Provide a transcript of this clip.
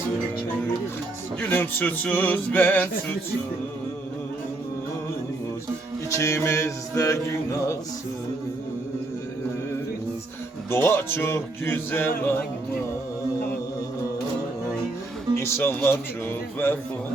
Gülüm suçsuz, ben suçsuz, İkimiz de günahsız. Doğa çok güzel ama insanlar çok vefasız.